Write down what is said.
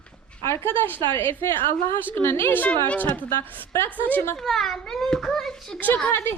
Arkadaşlar, Efe Allah aşkına ne işi var çatıda? Bırak saçımı. Lütfen beni yukarı çıkar. Çık hadi.